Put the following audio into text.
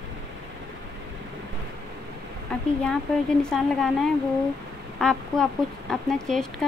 अभी यहाँ पर जो निशान लगाना है वो आपको अपना चेस्ट का।